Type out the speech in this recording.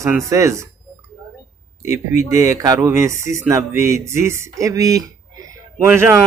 76. Epi dèyè 86, n ap veye 10. Epi, bon jan.